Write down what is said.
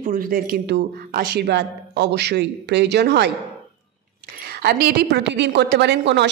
পুরুষদের কিন্তু আশীর্বাদ অবশ্যই প্রয়োজন হয়। আপনি এটি প্রতিদিন করতে পারেন, কোনো।